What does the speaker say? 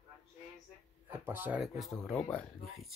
E passare questa roba è difficile.